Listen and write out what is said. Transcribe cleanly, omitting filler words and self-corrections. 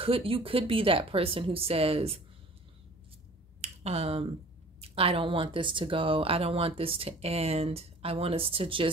You could be that person who says, I don't want this to go. I don't want this to end. I want us to just